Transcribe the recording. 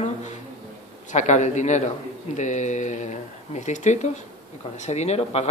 Sacar el dinero de mis distritos y con ese dinero pagar.